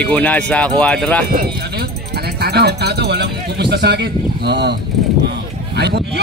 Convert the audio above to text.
Ko na sa kuwadra. Ano yun? Talentado. Talentado, walang kumusta sa akin. Oo. Ay.